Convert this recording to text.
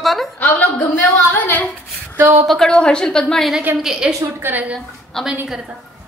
આ વ્લોગ ગમે એવો આવે ને તો પકડવો હર્ષિલ પદ્માણીને, કેમ કે એ શૂટ કરે છે, અમે નહીં કરતા.